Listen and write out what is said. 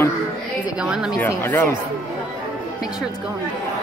Is it going? Let me see. I got him. Make sure it's going.